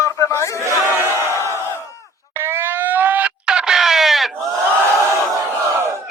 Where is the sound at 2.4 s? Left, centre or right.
Right.